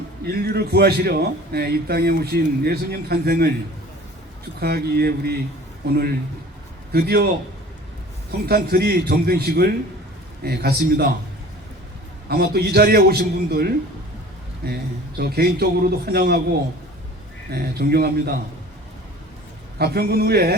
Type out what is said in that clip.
인류를 구하시려 이 땅에 오신 예수님 탄생을 축하하기 위해 우리 오늘 드디어 성탄트리 점등식을 갖습니다. 아마 또 이 자리에 오신 분들 저 개인적으로도 환영하고 존경합니다. 가평군의회.